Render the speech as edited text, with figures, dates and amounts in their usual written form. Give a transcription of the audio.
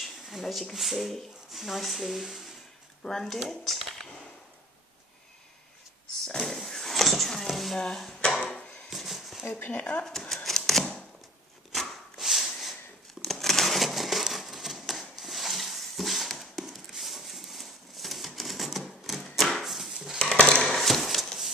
And as you can see, nicely branded. So just try and open it up.